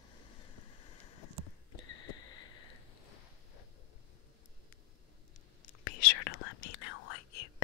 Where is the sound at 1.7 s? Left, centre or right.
Left.